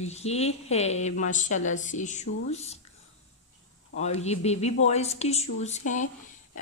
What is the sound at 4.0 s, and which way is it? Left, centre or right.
Speech, centre.